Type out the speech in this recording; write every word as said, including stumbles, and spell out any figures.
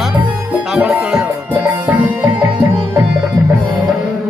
তারপরে চলে যাবো।